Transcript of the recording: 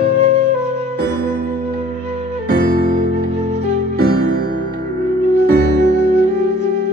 (no speech)